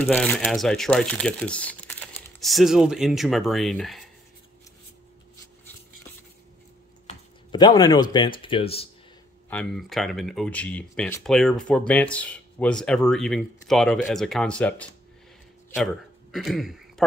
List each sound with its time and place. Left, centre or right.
0.0 s speech: centre
7.1 s speech: centre
9.5 s speech: centre
15.7 s a sound: centre